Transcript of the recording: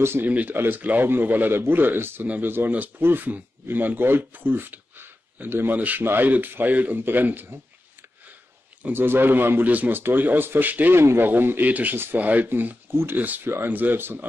Müssen ihm nicht alles glauben, nur weil er der Buddha ist, sondern wir sollen das prüfen, wie man Gold prüft, indem man es schneidet, feilt und brennt. Und so sollte man im Buddhismus durchaus verstehen, warum ethisches Verhalten gut ist für einen selbst und